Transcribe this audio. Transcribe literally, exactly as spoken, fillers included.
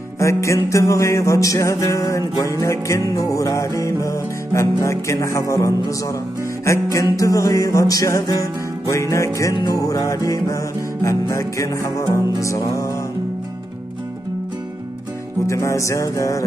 أكن تبغي تشهدن وين كن نور عليما أما كن حضر النزرة. أكن تبغي تشهدن وين كن نور عليما أما كن حضر النزرة. ود ما زال.